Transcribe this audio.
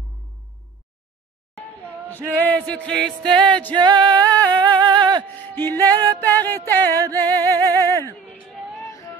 Jésus-Christ est Dieu, il est le Père éternel.